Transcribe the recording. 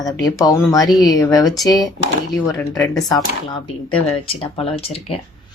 அதை அப்படியே பவுன் மாதிரி விவச்சு டெய்லி ஒரு ரெண்டு ரெண்டு சாப்பிட்டுக்கலாம் அப்படின்ட்டு விவச்சு டப்பாவில் வச்சுருக்கேன்.